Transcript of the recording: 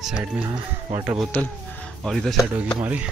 Side में यहाँ water बोतल, और इधर साइड होगी हमारी।